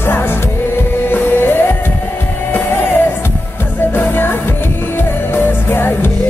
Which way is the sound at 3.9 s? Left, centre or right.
Left.